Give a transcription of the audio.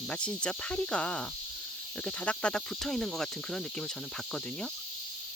마치 진짜 파리가 이렇게 다닥다닥 붙어 있는 것 같은 그런 느낌을 저는 받거든요.